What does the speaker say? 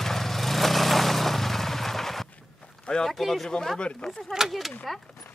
A ja ponagrywam Roberta. Wrzucasz na razie jedynkę.